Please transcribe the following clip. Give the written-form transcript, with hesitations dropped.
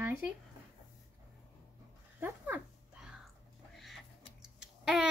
I see? That's not bad.